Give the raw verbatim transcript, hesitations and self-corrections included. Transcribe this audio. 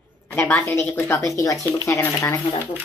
अगर बात करें देखिए कुछ टॉपिक्स की जो अच्छी बुक्स हैं, अगर मैं बताना चाहूँ तो आपको।